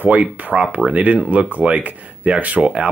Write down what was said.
quite proper, and they didn't look like the actual